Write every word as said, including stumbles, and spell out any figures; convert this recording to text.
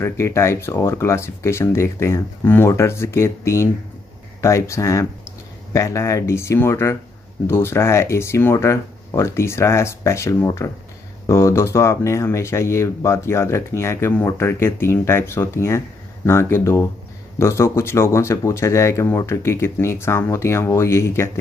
के टाइप्स और क्लासिफिकेशन देखते हैं। मोटर्स के तीन टाइप्स हैं। पहला है D C motor, दूसरा है ए सी मोटर और तीसरा है स्पेशल मोटर। तो दोस्तों, आपने हमेशा ये बात याद रखनी है कि मोटर के तीन टाइप्स होती हैं, ना कि दो। दोस्तों, कुछ लोगों से पूछा जाए कि मोटर की कितनी अक़साम होती हैं, वो यही कहते।